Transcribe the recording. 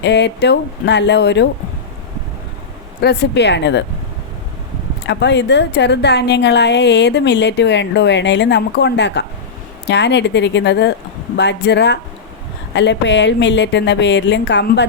ഏറ്റവും നല്ല ഒരു റെസിപ്പിയാണിത്. അപ്പോൾ ഇത് ചെറുധാന്യങ്ങളായ ഏത് മില്ലറ്റ് വേണേലും നമുക്ക് ഉണ്ടാക്കാം. ഞാൻ എടുത്തിരിക്കുന്നത് ബജ്റ അല്ലെ പേൾ മില്ലറ്റ് എന്ന പേരിലും കമ്പ്.